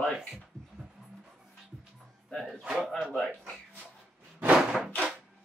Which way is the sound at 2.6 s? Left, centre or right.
Centre.